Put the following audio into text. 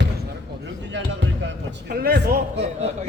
잘할 것 같아. 명진이 하려고 그러니까 벌칙. 할래 너?